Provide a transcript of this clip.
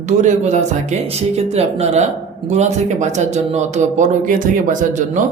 দূরে কোথাও থাকে, সেই ক্ষেত্রে আপনারা গুনাহ থেকে বাঁচার জন্য অথবা পরকীয়া থেকে বাঁচার জন্য।